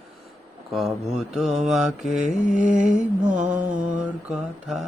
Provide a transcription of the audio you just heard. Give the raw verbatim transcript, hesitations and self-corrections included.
কব তোমাকে মোর কথা।